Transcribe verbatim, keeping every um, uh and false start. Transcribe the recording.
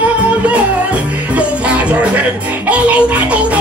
No father then. All out.